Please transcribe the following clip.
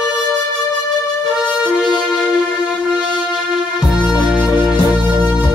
(no speech)